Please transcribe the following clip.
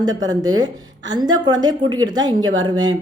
பிறந்து அந்த குழந்தைய கூட்டிக்கிட்டு தான் இங்கே வருவேன்.